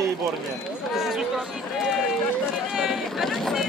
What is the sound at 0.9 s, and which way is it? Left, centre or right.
Speech, centre.